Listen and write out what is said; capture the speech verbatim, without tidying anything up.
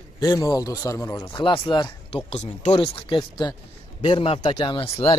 Bemalol do'stlar murojaat qilasizlar. to'qqiz ming to'rt yuz qilib ketibdi. Bermabdi akamiz. Sizlar.